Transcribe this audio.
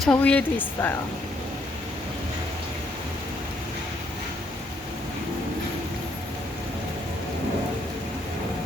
저 위에도 있어요.